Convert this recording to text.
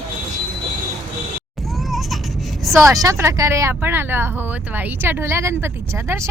So अशा प्रकारे आपण आलो आहोत वाईच्या ढोल्या गणपतीच्या दर्शन.